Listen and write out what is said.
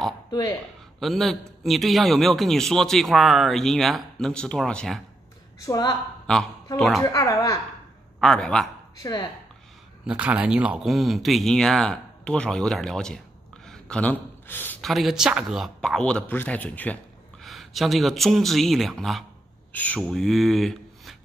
对。那你对象有没有跟你说这块银元能值多少钱？说了。啊，他说值200万。 200万。是的。那看来你老公对银元多少有点了解，可能他这个价格把握的不是太准确。像这个中值一两呢，属于。